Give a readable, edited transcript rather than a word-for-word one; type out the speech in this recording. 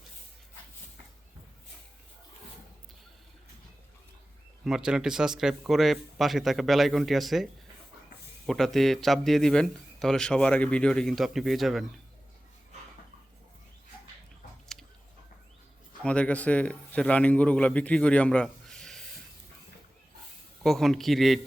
আমার চ্যানেলটি সাবস্ক্রাইব করে পাশে থাকা বেল আইকনটি আছে, ওটাতে চাপ দিয়ে দিবেন, তাহলে সবার আগে ভিডিওটি কিন্তু আপনি পেয়ে যাবেন। আমাদের কাছে যে রানিং গরুগুলো বিক্রি করি আমরা, কখন কি রেট।